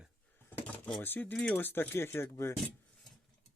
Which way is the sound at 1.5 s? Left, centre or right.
Left.